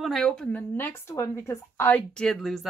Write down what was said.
When I open the next one, because I did lose that.